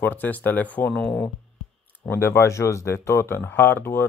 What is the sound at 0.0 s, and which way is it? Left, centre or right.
Speech, left.